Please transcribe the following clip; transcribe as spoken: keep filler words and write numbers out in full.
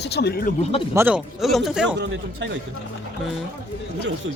세차하면 일로 물 한가득이다. 맞아. 여기 엄청 세요. 그런데 좀 차이가 있어요. 음. 우리 없어.